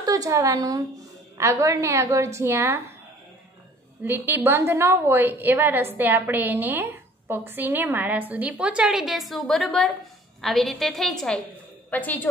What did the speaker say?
જવાનું આગળ ને આગળ, જ્યાં લીટી બંધ ન હોય એવા રસ્તે આપણે એને પક્ષીને માળા સુધી પહોંચાડી દેશું, બરોબર? આવી રીતે થઈ જાય. પછી જો.